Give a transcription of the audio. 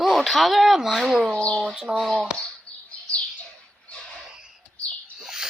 တို့ထားခဲ့တဲ့မိုင်းကိုတော့ကျွန်တော်။